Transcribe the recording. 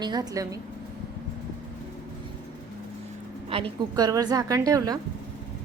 घातलं मी आणि कुकरवर झाकण ठेवलं.